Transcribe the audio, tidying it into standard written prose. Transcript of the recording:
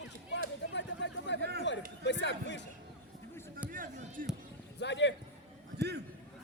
Падай, давай, давай, давай, в отборе. Босяк, выше. Сзади. Один.